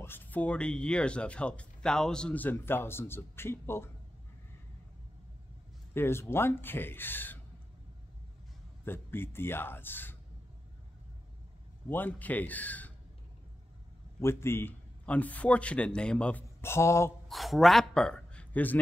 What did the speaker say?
Almost 40 years, I've helped thousands and thousands of people. There's one case that beat the odds. One case with the unfortunate name of Paul Crapper. His